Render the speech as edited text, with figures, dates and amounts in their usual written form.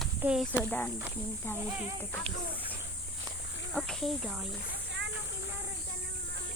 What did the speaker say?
Okay, so daan din tayo dito, guys. Okay, guys.